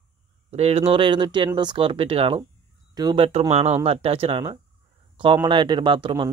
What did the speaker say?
ഒരു 700-780 square feet കാണും. 2 ബെഡ്റൂമാണ്, ഒന്ന് അറ്റാച്ച്ഡ് ആണ്. കോമൺ ആയിട്ടൊരു ബാത്റൂമുണ്ട്.